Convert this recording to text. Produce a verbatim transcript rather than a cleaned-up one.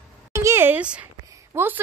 Thing is, Wilson.